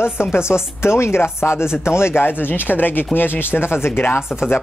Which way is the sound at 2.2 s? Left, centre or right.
Left.